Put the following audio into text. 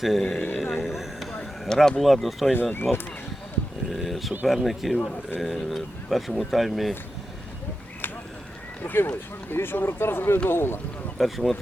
Гра була достойна двох суперників. В першому таймі Трохимович, кажіть, що воротар зробив два гола. В першому